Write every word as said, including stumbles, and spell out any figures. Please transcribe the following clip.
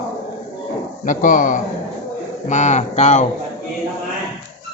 แล้วก็ มากาว